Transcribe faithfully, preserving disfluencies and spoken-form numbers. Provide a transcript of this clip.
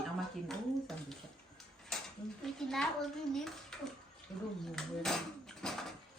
เอามากินโอ้สันติ ไปกินน้ำโอ้ยนิด ดูหมูเลย